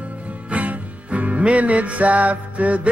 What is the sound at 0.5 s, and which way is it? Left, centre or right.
Music, right.